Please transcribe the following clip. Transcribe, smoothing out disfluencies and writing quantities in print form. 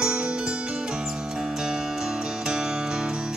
(no speech)